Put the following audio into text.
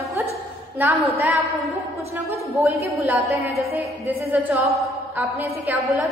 कुछ नाम होता है, आप उनको कुछ ना कुछ बोल के बुलाते हैं। जैसे this is a chalk, आपने इसे क्या बोला?